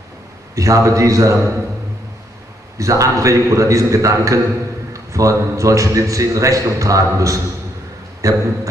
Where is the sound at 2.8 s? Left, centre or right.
Right.